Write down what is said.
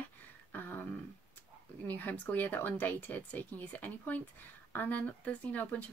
New homeschool year. They're undated, so you can use it at any point. And then there's, you know, a bunch of